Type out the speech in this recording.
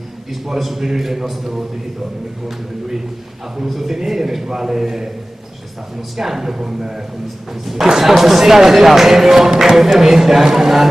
Di scuole superiori del nostro territorio, un incontro che lui ha voluto tenere, nel quale c'è stato uno scambio con gli studenti. La consegna del premio è ovviamente anche un